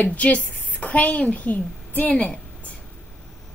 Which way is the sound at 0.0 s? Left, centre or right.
Left.